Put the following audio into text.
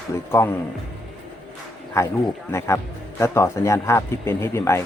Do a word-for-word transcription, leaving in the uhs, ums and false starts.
หรือกล้อง ถ่ายรูปนะครับ แล้วต่อสัญญาณภาพที่เป็น HDMI.